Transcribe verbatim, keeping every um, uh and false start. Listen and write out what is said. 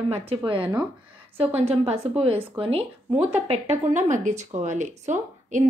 మర్చిపోయాను. సో కొంచెం పసుపు వేసుకొని మూత పెట్టకుండా మగ్గించుకోవాలి. సో.